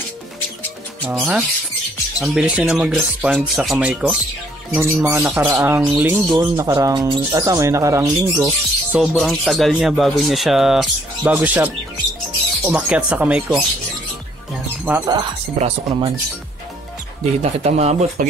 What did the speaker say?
Oh, ha? Ang bilis niya na mag-respond sa kamay ko. Nung mga nakaraang linggo, sobrang tagal niya bago siya umakyat sa kamay ko. Yan, sa braso ko naman. Di na kita maabot. Pag